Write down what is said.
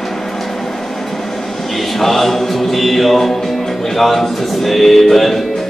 Ich halt zu dir mein ganzes Leben.